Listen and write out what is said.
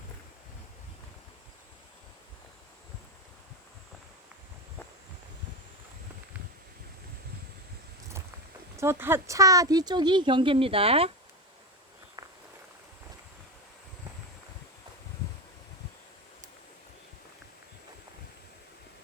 저 차 뒤쪽이 경계입니다.